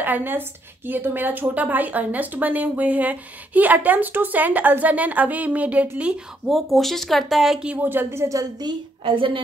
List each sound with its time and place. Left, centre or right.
0.0 s a woman's voice: right
6.5 s speech: centre
7.8 s a woman's voice: right